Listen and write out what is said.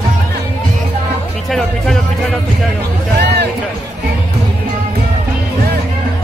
पीछे जाओ, पीछे जाओ, पीछे जाओ, पीछे जाओ, पीछे जाओ, पीछे।